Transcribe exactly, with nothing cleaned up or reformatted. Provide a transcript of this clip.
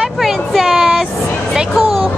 Princess. Stay cool.